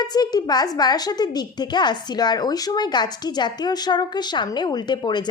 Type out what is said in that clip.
একটি বাস বারাসাতের দিক থেকে আসছিল, আর ওই সময় গাছটি জাতীয় সড়কের সামনে উল্টে পড়ে যায়।